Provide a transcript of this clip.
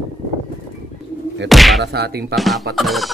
Ito para sa ating pang-apat na.